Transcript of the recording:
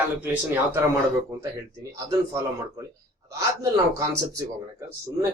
Calculation ಯಾವ ತರ ಮಾಡಬೇಕು ಅಂತ ಹೇಳ್ತೀನಿ, ಅದನ್ನ ಫಾಲೋ ಮಾಡ್ಕೊಳ್ಳಿ. ಅದಾದ್ಮೇಲೆ ನಾವು ಕಾನ್ಸೆಪ್ಟ್ಸ್ ಹೋಗೋಣ, ಯಾಕಂದ್ರೆ ಸುಮ್ಮನೆ.